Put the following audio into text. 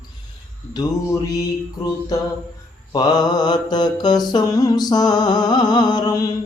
దూరీకృత పాతక సంసారం.